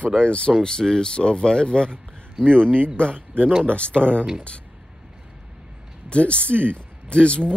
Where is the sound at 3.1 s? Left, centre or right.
Right.